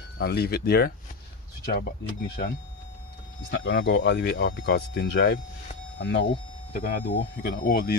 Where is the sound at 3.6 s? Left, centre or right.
Left.